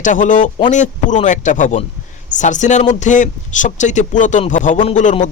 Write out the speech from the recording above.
এটা হলো অনেক পুরনো একটা ভবন। সারসিনার মধ্যে সবচাইতে পুরাতন ভবনগুলোর মধ্যে।